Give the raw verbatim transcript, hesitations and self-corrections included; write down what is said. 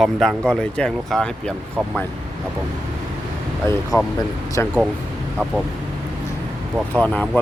คอมดังก็เลยแจ้งลูกค้าให้เปลี่ยนคอมใหม่ครับผม ไอคอมเป็นเชียงกงครับผม พวกท่อน้ำก็